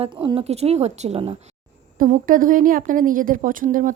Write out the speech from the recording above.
অন্য কিছুই হচ্ছিল না। তো মুখটা ধুয়ে নিয়ে আপনারা নিজেদের পছন্দের মতো।